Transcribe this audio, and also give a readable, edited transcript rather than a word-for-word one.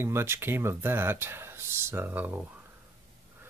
Much came of that, so.